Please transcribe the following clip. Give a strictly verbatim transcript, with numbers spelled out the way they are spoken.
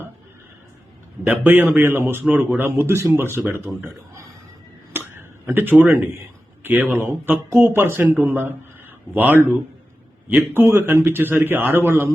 డెబ్బై ఎనభై ఏళ్ల ముసలోడు కూడా ముద్దు సింబల్స్ పెడుతుంటాడు. అంటే చూడండి, కేవలం తక్కువ పర్సెంట్ ఉన్న వాళ్ళు ఎక్కువగా కనిపించేసరికి ఆడవాళ్ళందరూ.